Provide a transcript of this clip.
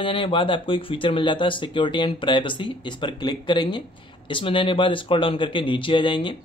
जाने के बाद आपको एक फीचर मिल जाता है security and privacy, इस पर क्लिक करेंगे। इसमें जाने के बाद स्क्रॉल डाउन करके नीचे आ जाएंगे।